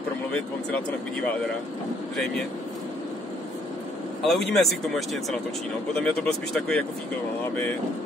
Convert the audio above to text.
Promluvit, on se na to nepodívá teda, zřejmě. Ale uvidíme, jestli k tomu ještě něco natočí, no. Podle mě to byl spíš takový jako fígl, no, aby.